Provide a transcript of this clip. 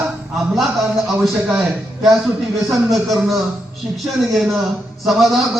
अंमलात आणणं आवश्यक आहे. त्यासाठी व्यसन न करणं, शिक्षण घेणं, समाजात.